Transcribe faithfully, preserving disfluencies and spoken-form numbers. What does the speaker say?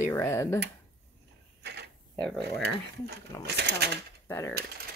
Red everywhere. You can almost tell better.